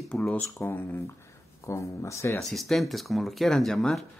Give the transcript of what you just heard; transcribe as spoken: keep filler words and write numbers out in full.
Con, con, no sé, asistentes, como lo quieran llamar.